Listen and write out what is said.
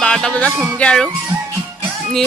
12টা বজাত হ'মগৈ আৰু।